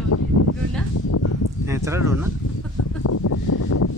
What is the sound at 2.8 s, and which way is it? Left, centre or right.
Speech, left.